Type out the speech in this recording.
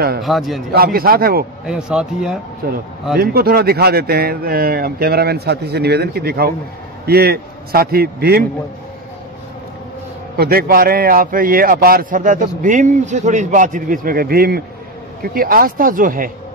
हाँ जी, हाँ जी। आपके साथ है वो? साथ ही है। चलो भीम को थोड़ा दिखा देते हैं, हम कैमरामैन साथी से निवेदन की दिखाओ। ये साथी भीम तो देख पा रहे हैं आप, ये अपार श्रद्धा। तो भीम से थोड़ी बातचीत बीच में गई भीम, क्योंकि आस्था जो है।